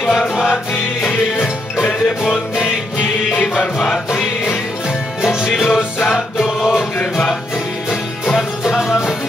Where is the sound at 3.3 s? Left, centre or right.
Left.